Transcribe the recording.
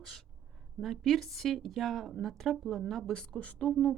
На пірсі я натрапила на безкоштовну.